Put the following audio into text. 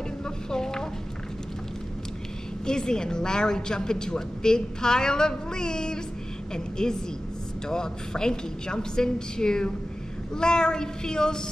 In the fall. Izzy and Larry jump into a big pile of leaves, and Izzy's dog Frankie jumps in too. Larry feels